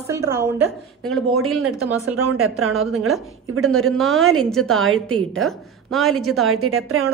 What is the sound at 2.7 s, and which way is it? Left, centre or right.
A woman's voice, centre.